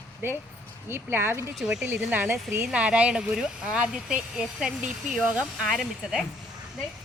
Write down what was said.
ദേ ഈ പ്ലാവിന്റെ ചുവട്ടിലിരുന്നാണ് ശ്രീനാരായണ ഗുരു ആദ്യത്തെ SNDP യോഗം ആരംഭിച്ചത്. ദേ.